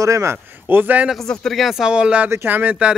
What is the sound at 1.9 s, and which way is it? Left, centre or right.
Speech, right.